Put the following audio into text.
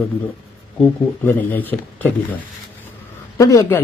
ပြီးတော့ကိုကိုအတွဲနဲ့ရိုက်ချက်ထည့်ပေးသွားတယ်။တတိယက